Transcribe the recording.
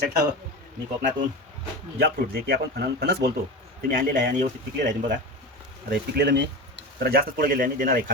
शकता, मी कोकणातून jack fruit, जे की आपण फणस बोलतो, ते मी आणलेलं आहे आणि व्यवस्थित पिकलेलं आहे. तुम्ही बघा, आता हे पिकलेलं मी जरा जास्तच पुढे गेले आहे, मी देणार आहे.